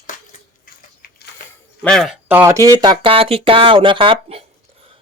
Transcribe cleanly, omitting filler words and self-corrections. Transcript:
มาต่อที่ตะกร้าที่ 9 นะครับ